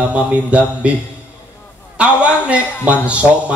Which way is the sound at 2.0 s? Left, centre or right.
Centre.